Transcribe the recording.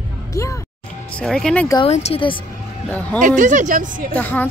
Yeah. So we're gonna go into this, the haunted, If there's a jump scare. The haunted.